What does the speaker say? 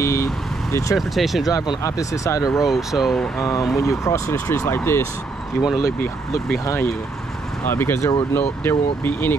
The transportation drive on the opposite side of the road, so when you're crossing the streets like this, you want to look behind you because there won't be any.